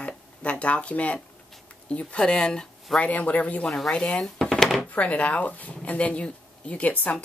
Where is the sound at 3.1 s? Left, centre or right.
Left.